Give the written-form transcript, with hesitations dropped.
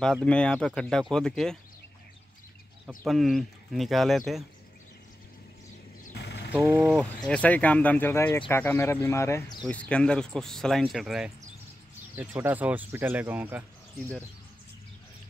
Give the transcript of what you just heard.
बाद में यहाँ पे खड्डा खोद के अपन निकाले थे। तो ऐसा ही काम धाम चल रहा है। एक काका मेरा बीमार है तो इसके अंदर उसको सलाइन चढ़ रहा है। ये छोटा सा हॉस्पिटल है गांव का इधर।